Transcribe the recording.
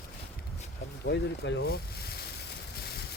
한번 보여드릴까요?